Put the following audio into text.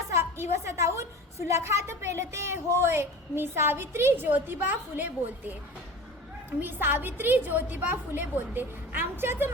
इवसताहून सुलखात पेलते होय. मी सावित्री ज्योतिबा फुले बोलते. मी सावित्री ज्योतिबा फुले बोलते. आमच्याच.